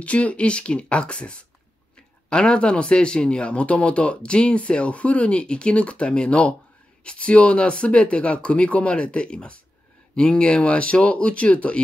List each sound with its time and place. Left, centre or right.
0.0 s speech: left